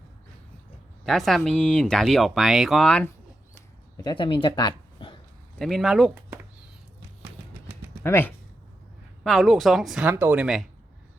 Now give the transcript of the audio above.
จัสมินจารีออกไปก่อน เดี๋ยวจัสมินจะกัด จัสมินมาลูก มาไหม มาเอาลูกสองสามตัวนี่ไหม